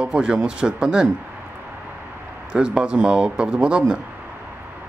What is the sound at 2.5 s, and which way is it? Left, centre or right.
Speech, centre.